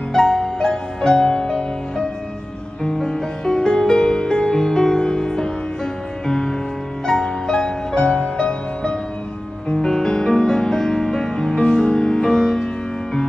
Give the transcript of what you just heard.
(no speech)